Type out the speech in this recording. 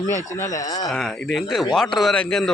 கம்மியாச்சுனால. இது எங்கே வாட்டர் வேறு எங்கேருந்து?